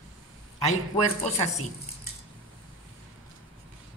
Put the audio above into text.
Hay cuerpos así.